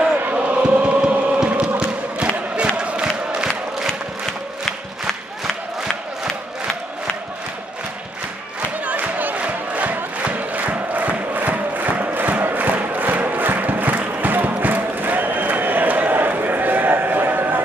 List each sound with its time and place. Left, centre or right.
0.3 s chant: right
2.8 s crowd: centre
8.8 s crowd: right